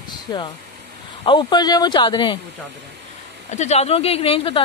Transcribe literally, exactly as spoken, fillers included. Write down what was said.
अच्छा, और ऊपर जो है वो चादरें हैं। वो चादरें। अच्छा, चादरों की एक रेंज बता।